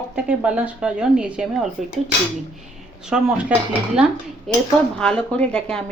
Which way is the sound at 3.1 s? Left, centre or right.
Centre.